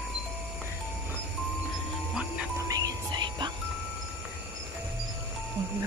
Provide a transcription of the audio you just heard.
Huwag na tumingin sa ibang. Huwag na.